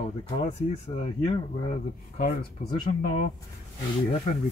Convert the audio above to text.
The car sees here where the car is positioned now. We have a